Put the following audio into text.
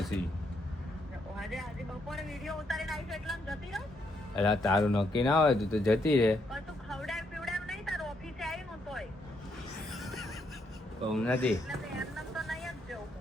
આજે બપોરે વિડીયો ઉતારીને આવીશ એટલે આમ જતી રહું. એટલે તારું નક્કી ના હોય, તું તો જતી રહે. કશું ખવડાવ પીવડાવ નહીં, તાર ઓફિસે આવી હું તોય. પણ હું નથી. એટલે તો એમનેમ તો નહીં જ જવું.